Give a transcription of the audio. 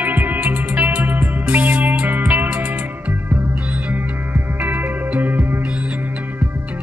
(no speech)